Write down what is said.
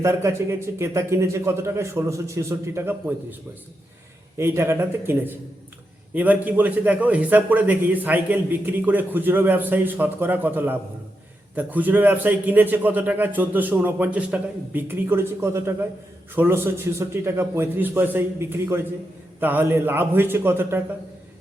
ক্রেতার কাছে গেছে, ক্রেতা কিনেছে কত টাকায়? 1666 টাকা 35 পয়সা, এই টাকাটাতে কিনেছে। এবার কি বলেছে দেখো, হিসাব করে দেখি সাইকেল বিক্রি করে খুচরো ব্যবসায়ী শতকরা কত লাভ হলো। তা খুচরো ব্যবসায়ী কিনেছে কত টাকা? 1449 টাকায়। বিক্রি করেছে কত টাকায়? 1666 টাকা 35 পয়সায় বিক্রি করেছে। তাহলে লাভ হয়েছে কত টাকা?